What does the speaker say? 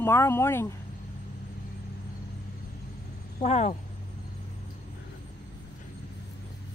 Tomorrow morning. Wow.